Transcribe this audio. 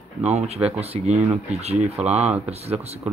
Não tiver conseguindo pedir, falar, ah, precisa.